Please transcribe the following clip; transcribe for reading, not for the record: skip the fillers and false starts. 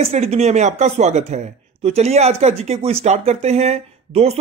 Study दुनिया में आपका स्वागत है। तो चलिए आज का GK quiz start करते हैं। दोस्तों।